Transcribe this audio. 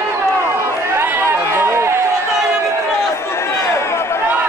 Що дай йому краснути?